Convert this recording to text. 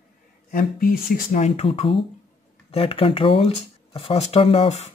MP6922 that controls the first turn of